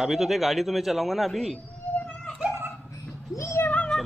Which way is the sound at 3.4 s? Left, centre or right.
Left.